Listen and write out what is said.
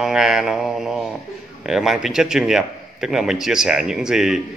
Nghe nó mang tính chất chuyên nghiệp, tức là mình chia sẻ những gì.